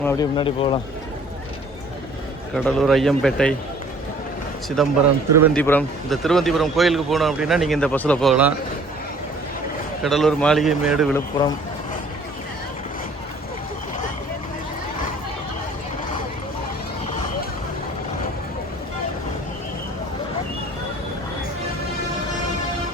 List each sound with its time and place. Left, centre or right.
0.0 s speech: centre
2.6 s speech: centre
4.8 s speech: centre
10.0 s speech: centre
11.1 s speech: centre